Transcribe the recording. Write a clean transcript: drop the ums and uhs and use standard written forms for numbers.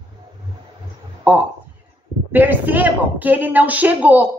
Ó, percebam que ele não chegou.